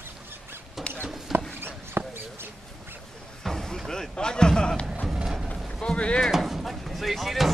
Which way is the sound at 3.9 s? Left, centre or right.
Centre.